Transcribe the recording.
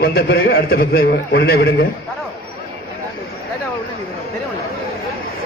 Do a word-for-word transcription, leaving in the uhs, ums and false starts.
வந்த பிறகு அடுத்த பக்கத்தை உடனே விடுங்க.